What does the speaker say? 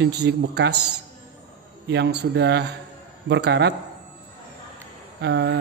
Cuci bekas yang sudah berkarat.